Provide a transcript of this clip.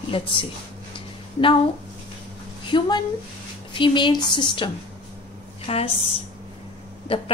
Let's see. Now, human female system has the